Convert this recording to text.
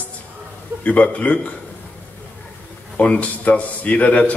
Über Glück und dass jeder, der